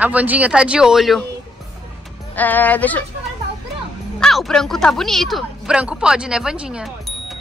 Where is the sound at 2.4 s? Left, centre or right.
Centre.